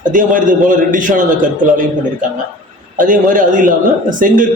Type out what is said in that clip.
அதே மாதிரி இது போல் ரெட்டிஷான அந்த கற்களாலையும் பண்ணியிருக்காங்க. அதே மாதிரி அது இல்லாமல்.